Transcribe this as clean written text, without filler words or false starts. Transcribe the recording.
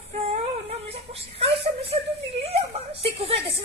Θεό, νόμιζα πως χάσαμε σαν τον Ηλία μας. Τι κουβέντες.